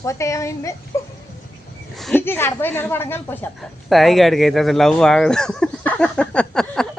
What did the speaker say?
పోతే ఏమైంది? ఈజీగా ఆడ పోయి నిలబడంగానే పోసేస్తారు. సాయిగాడికి అయితే అసలు లవ్ ఆగదు.